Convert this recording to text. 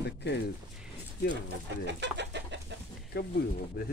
Такая стерва, блядь. Кобыла, блядь.